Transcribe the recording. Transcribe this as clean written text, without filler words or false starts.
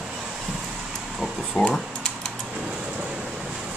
Up to 4.